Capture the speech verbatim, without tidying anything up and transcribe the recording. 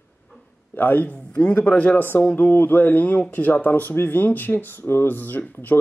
Aí, indo para a geração do, do Helinho, que já está no sub vinte, os